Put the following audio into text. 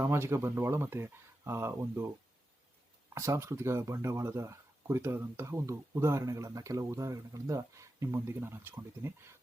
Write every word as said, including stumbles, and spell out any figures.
ಸಾಮಾಜಿಕ ಬಂಡವಾಳ ಮತ್ತು ಒಂದು ಸಾಂಸ್ಕೃತಿಕ ಬಂಡವಾಳದ ಕುರಿತಾದಂತಹ ಒಂದು ಉದಾಹರಣೆಗಳನ್ನು, ಕೆಲವು ಉದಾಹರಣೆಗಳಿಂದ ನಿಮ್ಮೊಂದಿಗೆ ನಾನು ಹಂಚಿಕೊಂಡಿದ್ದೀನಿ.